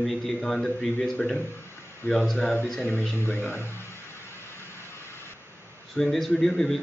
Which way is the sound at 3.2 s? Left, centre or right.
Left.